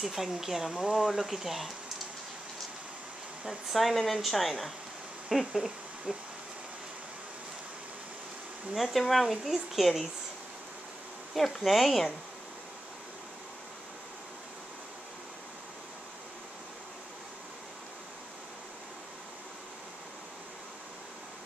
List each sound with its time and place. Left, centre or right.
0.0 s speech: centre
3.4 s speech: centre
6.1 s speech: right
8.7 s speech: centre
11.3 s speech: centre